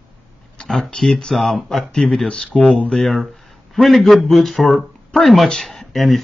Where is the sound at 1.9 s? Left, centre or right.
Centre.